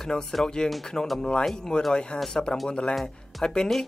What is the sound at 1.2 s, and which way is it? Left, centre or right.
Speech, left.